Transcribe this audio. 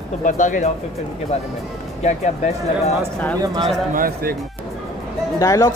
तो बता के जाओ फिर फिल्म के बारे में क्या क्या बेस्ट लगा। मस्त मूवी है, मस्त मस्त एक डायलॉग।